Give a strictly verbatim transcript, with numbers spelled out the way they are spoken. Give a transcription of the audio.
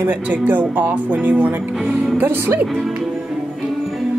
It to go off when you want to go to sleep.